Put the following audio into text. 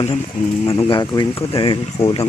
Alam kung anong gagawin ko dahil kulang.